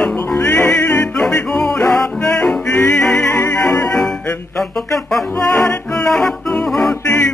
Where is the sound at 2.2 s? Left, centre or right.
Centre.